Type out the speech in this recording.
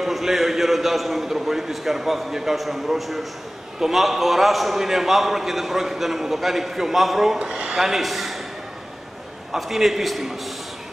Όπως λέει ο γέροντάς μου, ο Μητροπολίτης Καρπάθου και Κάσου Αμβρόσιος, το ράσο μου είναι μαύρο και δεν πρόκειται να μου το κάνει πιο μαύρο κανείς. Αυτή είναι η πίστη μας.